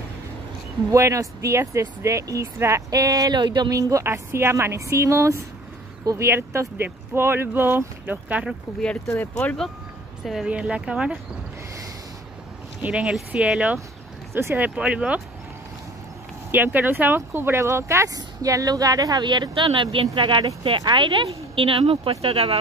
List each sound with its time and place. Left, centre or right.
0.9 s speech: right
3.3 s speech: right
3.7 s speech: right; by 8.5 s centre
8.8 s speech: centre
9.1 s speech: left
10.2 s speech: centre
10.5 s speech: centre
12.8 s speech: centre
16.5 s speech: right